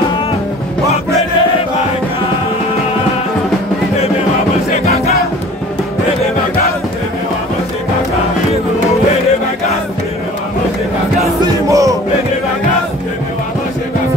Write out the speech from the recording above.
W ap plede bay gaz, demen w a manje kaka. Plede bay gaz, demen w a manje kaka. Plede bay gaz, demen w a manje kaka. Simo. Plede bay gaz, demen w a manje kaka.